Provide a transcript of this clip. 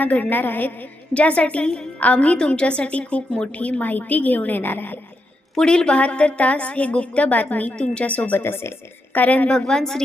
घडणार आहेत, ज्यासाठी आम्ही तुमच्यासाठी खूप मोठी माहिती घेऊन येणार आहे. पुढील 72 तास हे गुप्त बातमी तुमच्यासोबत असेल, कारण भगवान श्री.